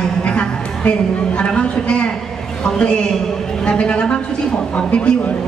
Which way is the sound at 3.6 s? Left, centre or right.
Left.